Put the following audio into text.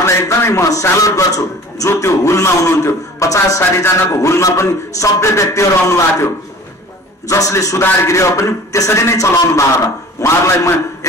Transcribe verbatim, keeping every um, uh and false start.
एकदमै म स्यालुट गर्छु जो त्यो हुलमा हुनुहुन्थ्यो। पचास साठी जनाको हुलमा पनि सभ्य व्यक्तिहरू आउनु भएको थियो, जसले सुधार गृह पनि त्यसरी नै चलाउनु भयो होला। उहाँहरूलाई म।